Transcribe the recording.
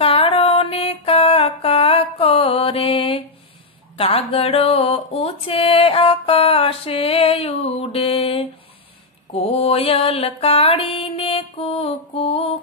કાળોને કાકા કરે. કાગડો ઊંચે આકાશે ઉડે, કોયલ કાળીને કૂકુ.